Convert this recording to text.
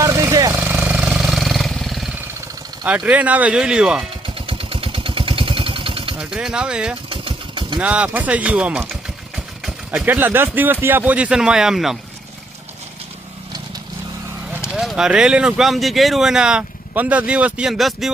છે. આ ટ્રેન આવે, જોઈ લ્યો. આ ટ્રેન આવે ના, ફસાઈ ગયું આમાં. આ કેટલા 10 દિવસથી આ પોઝિશનમાં આમ નામ. આ રેલવેનું કામ જે કર્યું એના 15 દિવસથી અને 10 દિવસ.